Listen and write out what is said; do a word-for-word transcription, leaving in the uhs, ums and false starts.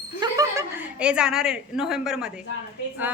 हे जाणार आहे नोव्हेंबरमध्ये.